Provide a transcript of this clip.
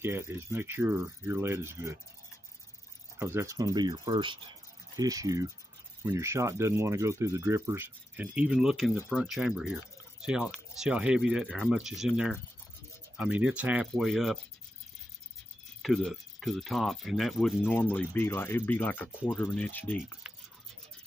At is make sure your lead is good, because that's going to be your first issue when your shot doesn't want to go through the drippers. And even look in the front chamber here. See how heavy that, or how much is in there? I mean, it's halfway up to the top, and that wouldn't normally be like, it'd be like a quarter of an inch deep.